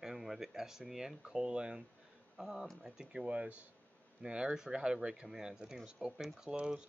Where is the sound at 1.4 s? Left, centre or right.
Right.